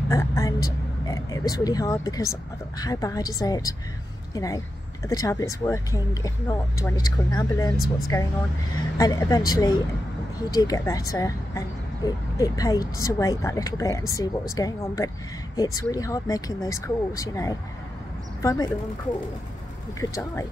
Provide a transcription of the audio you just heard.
And it was really hard because I thought, how bad is it? You know, are the tablets working? If not, do I need to call an ambulance? What's going on? And eventually he did get better, and it paid to wait that little bit and see what was going on. But it's really hard making those calls, you know. If I make the wrong call, he could die.